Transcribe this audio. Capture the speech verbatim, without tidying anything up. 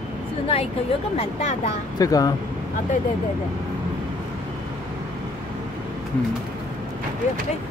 是那一颗，有一个蛮大的啊。这个啊。啊，对对对对。嗯。哎。